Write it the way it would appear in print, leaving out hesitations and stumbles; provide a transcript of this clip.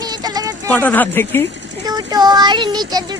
নিয়ে চলে গেছে। কটা দাঁত দেখি? দুটো, আর নিচে দুটো।